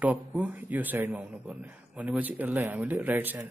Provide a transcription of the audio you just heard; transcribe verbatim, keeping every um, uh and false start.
टपको यो साइडमा हुनुपर्ने। भनेपछि यसलाई हामीले राइट साइड।